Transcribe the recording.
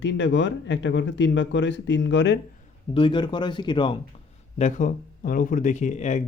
তিনটা ঘর, একটা ঘরকে তিন ভাগ করা হয়েছে, তিন ঘরের দুই ঘর করা হয়েছে কি রং। দেখো আমরা উপরে দেখি 1।